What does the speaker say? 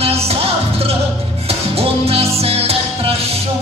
На завтра у нас электрошок.